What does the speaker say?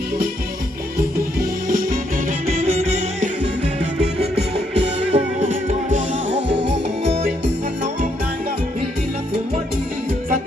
โอ้ยน้องได้กับพี่ละถือว่าดี